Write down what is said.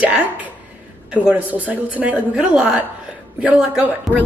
deck. I'm going to SoulCycle tonight. Like, we got a lot going. We're